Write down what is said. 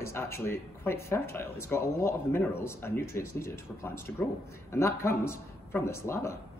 Is actually quite fertile. It's got a lot of the minerals and nutrients needed for plants to grow, and that comes from this lava.